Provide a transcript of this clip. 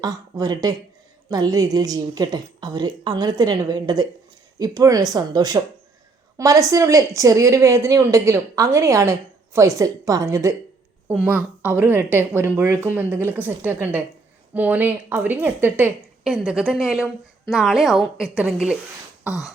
ആ വരട്ടെ, നല്ല രീതിയിൽ ജീവിക്കട്ടെ അവർ, അങ്ങനെ തന്നെയാണ് വേണ്ടത്. ഇപ്പോഴാണ് സന്തോഷം. മനസ്സിനുള്ളിൽ ചെറിയൊരു വേദനയുണ്ടെങ്കിലും അങ്ങനെയാണ് ഫൈസൽ പറഞ്ഞത്. ഉമ്മ, അവർ വരട്ടെ, വരുമ്പോഴേക്കും എന്തെങ്കിലുമൊക്കെ സെറ്റാക്കണ്ടേ? മോനെ, അവരിങ്ങ് എത്തട്ടെ, എന്തൊക്കെ തന്നെയായാലും നാളെ ആവും എത്തണമെങ്കിൽ. ആ.